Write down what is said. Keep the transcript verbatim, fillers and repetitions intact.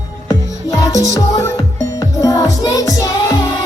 Jakiś mur, groźny cień.